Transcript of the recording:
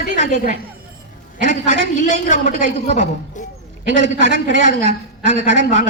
நான் கேக்குறேன், எனக்கு கடன் இல்லைங்கிறவங்க மட்டும் கை தூக்குங்க பாப்போம். எங்களுக்கு கடன் கிடையாதுங்க, நாங்க கடன் வாங்க.